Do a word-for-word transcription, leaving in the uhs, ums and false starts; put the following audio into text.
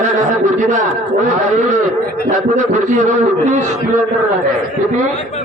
खुर्ची द्या. सातपुते खुर्ची. किती स्प्लेंडर गाडी आहे? किती?